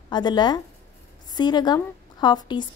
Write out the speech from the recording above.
அதில் சீரகம் 1/2 டீஸ்பூன்.